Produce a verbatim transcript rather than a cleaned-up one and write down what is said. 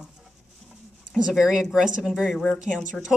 It was a very aggressive and very rare cancer.